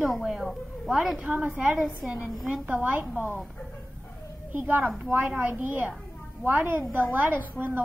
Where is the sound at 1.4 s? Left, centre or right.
Centre.